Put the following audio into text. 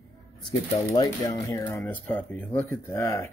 Let's get the light down here on this puppy. Look at that.